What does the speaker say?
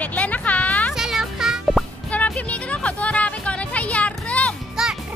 ด็กเล่นนะคะ ใช่แล้วค่ะ สำหรับคลิปนี้ก็ต้องขอตัวลาไปก่อนนะคะ อย่าลืม กด